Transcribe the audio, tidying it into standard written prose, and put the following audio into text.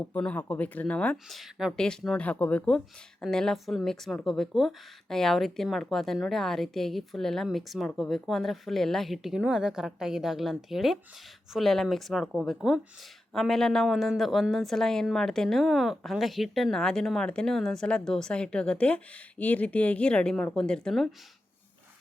ಉಪ್ಪನ್ನು ಹಾಕೋಬೇಕ್ರಿ. ನಾವು ಟೇಸ್ಟ್ ನೋಡಿ ಹಾಕೋಬೇಕು. ಅದನ್ನೆಲ್ಲ ಫುಲ್ ಮಿಕ್ಸ್ ಮಾಡ್ಕೋಬೇಕು. ನಾ ಯಾವ ರೀತಿ ಮಾಡ್ಕೋತೇನೆ ನೋಡಿ, ಆ ರೀತಿಯಾಗಿ ಫುಲ್ ಎಲ್ಲ ಮಿಕ್ಸ್ ಮಾಡ್ಕೋಬೇಕು. ಅಂದ್ರೆ ಫುಲ್ ಎಲ್ಲ ಹಿಟ್ಟಿಗೂ ಅದು ಕರೆಕ್ಟಾಗಿ ಇದಾಗಲ್ಲ ಅಂಥೇಳಿ ಫುಲ್ ಎಲ್ಲ ಮಿಕ್ಸ್ ಮಾಡ್ಕೋಬೇಕು. ಆಮೇಲೆ ನಾವು ಒಂದೊಂದು ಸಲ ಏನು ಮಾಡ್ತೇನೆ, ಹಂಗೆ ಹಿಟ್ಟು ನಾದಿನೂ ಮಾಡ್ತೇನೆ, ಒಂದೊಂದು ಸಲ ದೋಸೆ ಹಿಟ್ಟು ಆಗತ್ತೆ ಈ ರೀತಿಯಾಗಿ ರೆಡಿ ಮಾಡ್ಕೊಂಡಿರ್ತೇನೆ.